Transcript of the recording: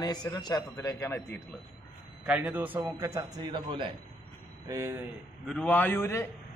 ക്ഷേത്രത്തിലേക്കാണ് എത്തിയിട്ടുള്ളത്. കഴിഞ്ഞ ദിവസമൊക്കെ ചർച്ച ചെയ്ത പോലെ ഗുരുവായൂര്